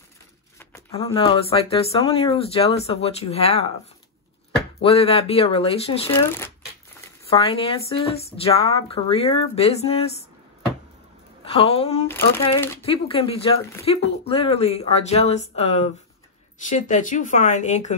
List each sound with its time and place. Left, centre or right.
0.6 s speech: centre
4.8 s speech: centre
6.1 s speech: centre
7.2 s speech: centre
11.4 s speech: centre
12.1 s speech: centre
12.9 s speech: centre